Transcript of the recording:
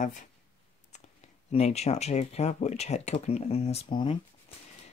Have the Nadeshot shaker cup, which had coconut in this morning.